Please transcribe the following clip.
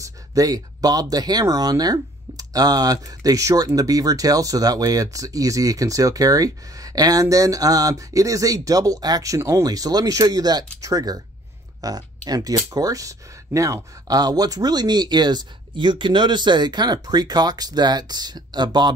They bobbed the hammer on there. They shortened the beaver tail so that way it's easy to conceal carry. And then it is a double action only. So let me show you that trigger. Empty, of course. Now, what's really neat is you can notice that it kind of precocks that bob.